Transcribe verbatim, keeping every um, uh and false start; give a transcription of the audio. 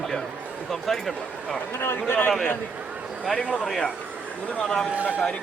ഇല്ല, സംസാരിക്കണ്ട. ആ, ഗുരുമാതാവേ, കാര്യങ്ങൾ പറയാ. ഗുരുമാതാവിനോട് കാര്യങ്ങൾ.